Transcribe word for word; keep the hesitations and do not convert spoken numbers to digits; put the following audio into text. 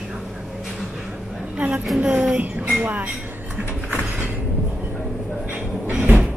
น่ารักจังเลยหวาน